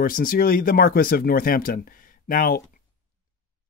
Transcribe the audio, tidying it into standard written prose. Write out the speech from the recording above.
Yours sincerely, the Marquess of Northampton. Now,